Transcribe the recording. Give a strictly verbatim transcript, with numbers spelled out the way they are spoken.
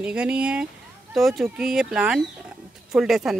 घनी है, तो चूँकि ये plant full day सन।